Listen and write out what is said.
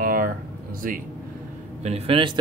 When you finish